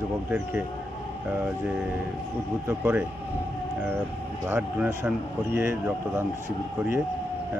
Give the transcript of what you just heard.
যুবকদেরকে যে উদ্বুদ্ধ করে ব্লাড ডোনেশন করিয়ে, রক্তদান শিবির করিয়ে।